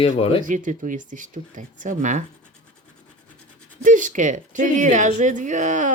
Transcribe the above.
Worek. Gdzie ty tu jesteś? Tutaj. Co ma? Dyszkę, czyli dwie razy dwie.